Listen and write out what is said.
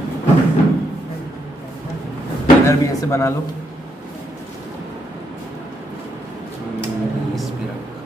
इधर भी ऐसे बना लो, इस पे रख।